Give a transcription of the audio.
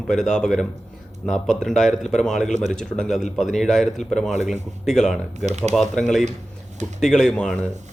പരിതാപകരം. 42,000-ൽ പരം ആളുകൾ മരിച്ചിട്ടുണ്ടെങ്കിൽ അതിൽ 17,000-ൽ പരം ആളുകളും കുട്ടികളാണ്. ഗർഭപാത്രങ്ങളെയും കുട്ടികളെയുമാണ്.